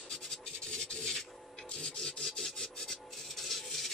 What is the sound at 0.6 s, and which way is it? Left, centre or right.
Rub, centre.